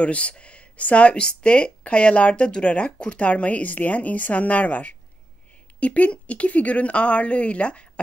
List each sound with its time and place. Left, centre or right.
0.0 s speech: left